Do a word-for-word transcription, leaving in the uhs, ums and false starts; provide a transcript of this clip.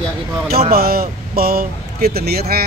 ចុះបើបើគេធានាថា។